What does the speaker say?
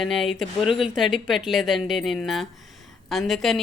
అయితే బొరుగులు తడి పెట్టలేదండి నిన్న, అందుకని.